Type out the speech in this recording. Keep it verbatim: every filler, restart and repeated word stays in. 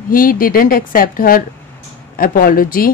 He didn't accept her apology.